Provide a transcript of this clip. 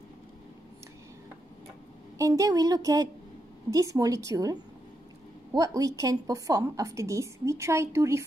And then we look at this molecule. What we can perform after this, we try to